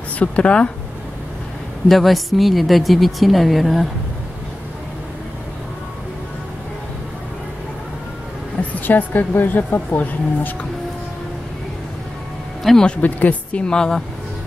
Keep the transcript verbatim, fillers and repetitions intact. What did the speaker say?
С утра до восьми или до девяти, наверное. А сейчас как бы уже попозже немножко. И, может быть, гостей мало.